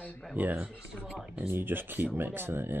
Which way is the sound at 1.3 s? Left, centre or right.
Right.